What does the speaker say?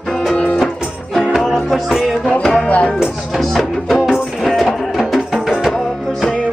Because they were always to say, oh yeah. Because they